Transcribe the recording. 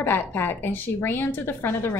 Backpack and she ran to the front of the room.